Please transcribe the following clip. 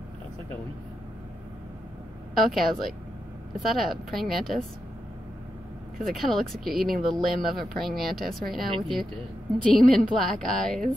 That's like a leaf. Okay, I was like, is that a praying mantis? Because it kind of looks like you're eating the limb of a praying mantis right now with your demon black eyes.